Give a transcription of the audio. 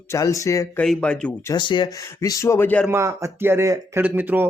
ચાલશે, કઈ બાજુ જશે. વિશ્વ બજારમાં અત્યારે ખેડૂત મિત્રો.